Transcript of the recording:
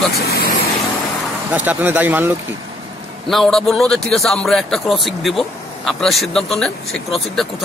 আছে। লাস্ট আপনাদের দাবি মানলো কি? না, ওরা বললো যে ঠিক আছে আমরা একটা ক্রসিং দেব, আপনারা সিদ্ধান্ত নেন সেই ক্রসিংটা কোথায়।